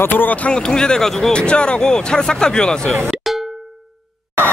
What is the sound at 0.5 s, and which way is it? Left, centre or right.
A man's voice, centre.